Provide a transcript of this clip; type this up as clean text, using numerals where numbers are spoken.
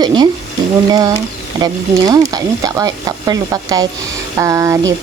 Selanjutnya guna ada punya kat ni tak perlu pakai dia.